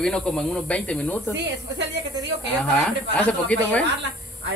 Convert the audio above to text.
Vino como en unos 20 minutos. Sí, es el día que te digo que yo estaba preparando. Hace poquito fue.